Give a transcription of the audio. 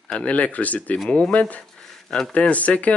And electricity movement. And then second.